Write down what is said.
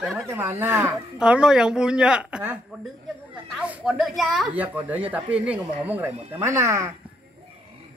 Remote-nya mana? Ano yang punya. Hah? Kodenya gua nggak tahu kodenya. Iya kodenya, tapi ini ngomong-ngomong remote-nya mana?